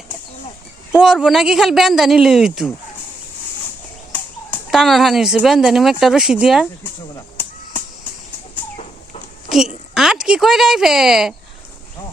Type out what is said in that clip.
পরবো নাকি খালি বেন্দা নিলে হইতু, টানা টানিছে বেন্দা নিমু একটা রশি দিয়া। কি আট কি কই রাইফে?